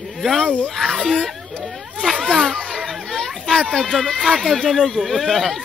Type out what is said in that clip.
Ngawo. Fata. Fata mshana, fata mshana go.